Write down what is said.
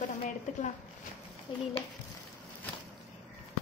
இப்போ நம்ம எடுத்துக்கலாம் வெளியில்.